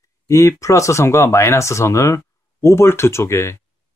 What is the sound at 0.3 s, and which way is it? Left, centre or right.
Speech, left.